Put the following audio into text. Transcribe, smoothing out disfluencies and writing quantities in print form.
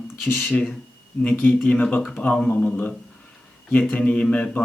Kişi ne giydiğime bakıp almamalı. Yeteneğime,